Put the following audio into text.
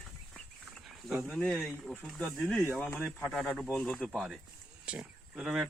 যার জন্য এই ওষুধটা দিলি আমার মানে ফাটাটা একটু বন্ধ হতে পারে। জি। তো আমি।